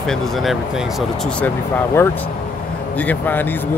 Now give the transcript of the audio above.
Fenders and everything, so the 275 works. You can find these wheels.